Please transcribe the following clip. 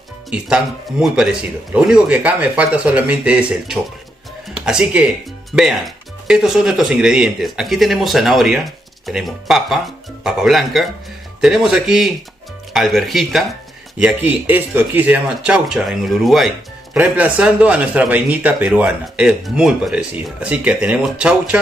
Y están muy parecidos. Lo único que acá me falta solamente es el choclo. Así que, vean, estos son nuestros ingredientes. Aquí tenemos zanahoria, tenemos papa, papa blanca, tenemos aquí alverjita y aquí, esto aquí se llama chaucha en el Uruguay, reemplazando a nuestra vainita peruana. Es muy parecida. Así que tenemos chaucha.